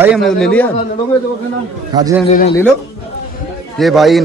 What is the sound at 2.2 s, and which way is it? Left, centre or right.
Speech, left.